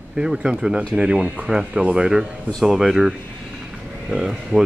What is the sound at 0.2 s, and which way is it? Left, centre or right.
Speech, centre.